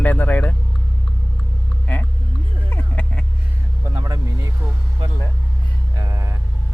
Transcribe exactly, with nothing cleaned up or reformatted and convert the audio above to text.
ഉണ്ടായിരുന്നു റൈഡ്? ഏ അപ്പം നമ്മുടെ മിനി കൂപ്പറിൽ.